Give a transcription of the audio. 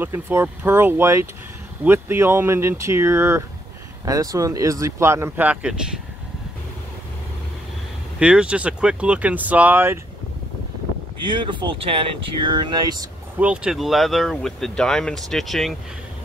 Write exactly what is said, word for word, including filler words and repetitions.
Looking for pearl white with the almond interior, and this one is the platinum package. Here's just a quick look inside. Beautiful tan interior, nice quilted leather with the diamond stitching.